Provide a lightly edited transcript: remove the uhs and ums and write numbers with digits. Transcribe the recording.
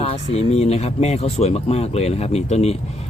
ราศีมีนนะครับ แม่เขาสวยมากๆเลยนะครับนี่ต้นนี้